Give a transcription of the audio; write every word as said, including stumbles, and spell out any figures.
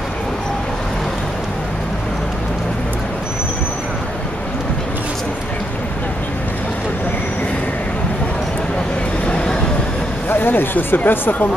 Ja, ehrlich, das ist der Beste vom